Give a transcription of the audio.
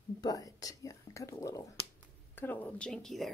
But yeah, got a little janky there.